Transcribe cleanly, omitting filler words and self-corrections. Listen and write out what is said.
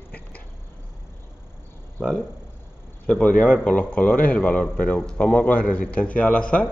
Esta. ¿Vale? Se podría ver por los colores el valor, pero vamos a coger resistencia al azar.